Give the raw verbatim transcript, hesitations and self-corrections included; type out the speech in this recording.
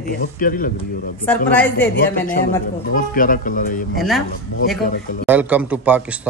बहुत प्यारी लग रही है और सरप्राइज दे दिया मैंने अहमद को। बहुत प्यारा कलर है ये, है ना? देखो। बहुत प्यारा colour. Welcome to Pakistan.